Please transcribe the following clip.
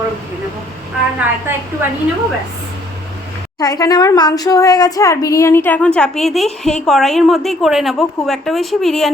গরম খেয়ে নেবো, আর রায়তা একটু বানিয়ে নেবো, ব্যাস। হ্যাঁ, এখানে আমার মাংস হয়ে গেছে, আর বিরিয়ানিটা এখন চাপিয়ে দিই। এই কড়াইয়ের মধ্যেই করে নেবো, খুব একটা বেশি বিরিয়ানি।